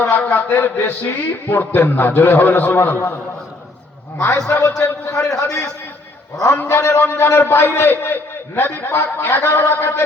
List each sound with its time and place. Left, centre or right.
0.0 s a man's voice: left
4.8 s a man's voice: left
6.5 s a man's voice: left